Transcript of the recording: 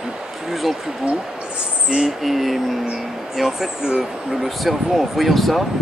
De plus en plus beau. Et en fait, le cerveau, en voyant ça,